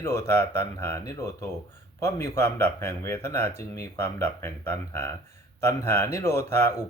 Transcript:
Nirodhā taṇhānirodho. เพราะมีความดับแห่งเวทนาจึงมีความดับแห่งตัณหา Taṇhānirodhā